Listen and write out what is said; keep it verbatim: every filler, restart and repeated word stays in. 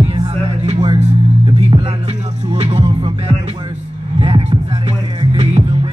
Seeing how magic works. The people I look up to are going from bad to worse. Their actions out of character, even.